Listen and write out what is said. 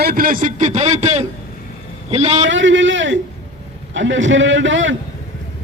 சிக்கி தவித்தேன். எல்லாரும் இல்லை. அந்த சூழலில் தான்.